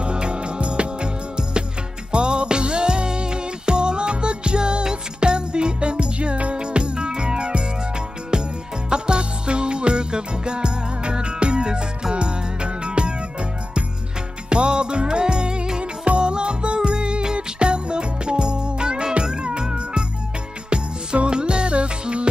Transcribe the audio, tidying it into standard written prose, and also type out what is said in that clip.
For the rain fall on the just and the unjust. That's the work of God in this time. For the rain fall on the rich and the poor. So let us